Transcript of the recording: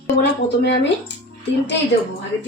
দেবো না, প্রথমে আমি তিনটেই দেবো আগে।